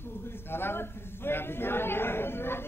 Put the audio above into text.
Sekarang saya pikir ini.